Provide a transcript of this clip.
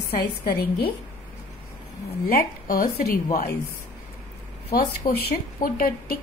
Exercise करेंगे। Let us revise. First question, put a tick.